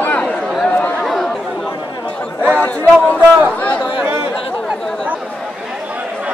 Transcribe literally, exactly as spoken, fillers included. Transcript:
哎呀，知道我的。